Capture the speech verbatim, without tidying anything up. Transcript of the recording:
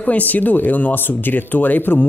Conhecido, é o nosso diretor aí por